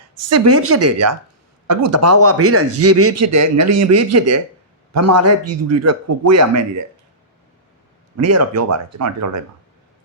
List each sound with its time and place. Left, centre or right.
0.1 s a man's voice: right
8.1 s a man's voice: right